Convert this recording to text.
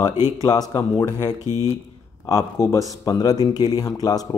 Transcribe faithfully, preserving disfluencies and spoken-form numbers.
एक क्लास का मोड है कि आपको बस पंद्रह दिन के लिए हम क्लास।